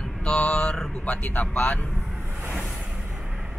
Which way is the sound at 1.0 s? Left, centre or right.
Left.